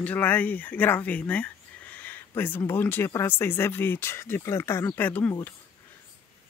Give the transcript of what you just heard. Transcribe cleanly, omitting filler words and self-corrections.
De lá e gravei, né? Pois um bom dia para vocês, evite de plantar no pé do muro.